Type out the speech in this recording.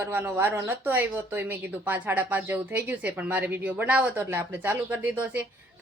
કરવાનો વારો નહોતો આવ્યો, તો મેં કીધું 5, 5:30 જેવું થઈ ગયું છે, પણ મારે વિડીયો બનાવો તો એટલે આપણે ચાલુ કરી દીધો છે.